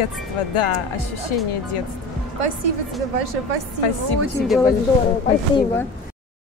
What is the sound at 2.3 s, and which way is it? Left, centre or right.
Speech, right.